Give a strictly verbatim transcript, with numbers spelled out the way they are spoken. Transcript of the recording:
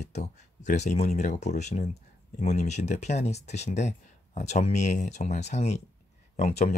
또 그래서 이모님이라고 부르시는 이모님이신데 피아니스트신데 어, 전미의 정말 상위 영 점.